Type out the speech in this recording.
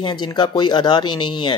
हैं जिनका कोई आधार ही नहीं है।